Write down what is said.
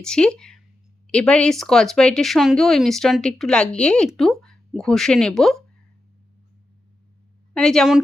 এবার এই স্কচ ব্রাইটের সঙ্গে ওই মিশ্রণটা একটু লাগিয়ে একটু ঘষে নেব, মানে যেমন।